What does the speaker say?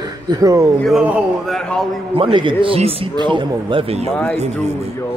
Yo, that Hollywood My nigga Hills, GCPM 11, yo. My dude, yo.